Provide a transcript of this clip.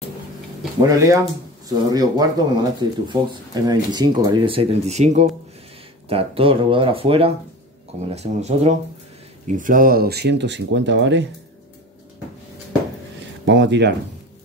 Bueno, Lea, soy de Río Cuarto, me mandaste tu Fox M25 calibre 6.35. Está todo el regulador afuera, como lo hacemos nosotros. Inflado a 250 bares. Vamos a tirar.